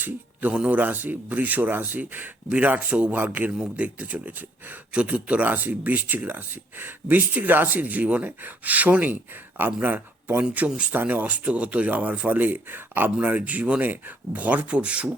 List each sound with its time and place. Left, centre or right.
0.5 s speech: right